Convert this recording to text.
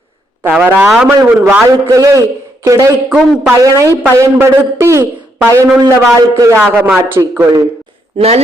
தவறாமல் உன் வாழ்க்கையை கிடைக்கும் பயனை பயன்படுத்தி பயனுள்ள வாழ்க்கையாக மாற்றிக்கொள்.